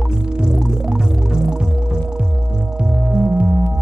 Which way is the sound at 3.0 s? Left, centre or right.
Right.